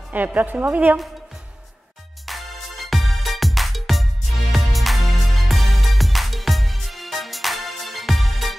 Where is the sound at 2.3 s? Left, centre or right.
Centre.